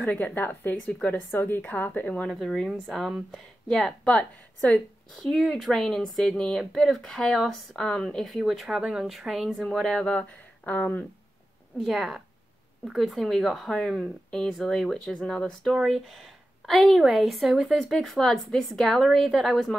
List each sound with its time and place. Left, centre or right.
0.0 s speech: left
2.2 s speech: centre
5.1 s speech: centre
11.8 s speech: centre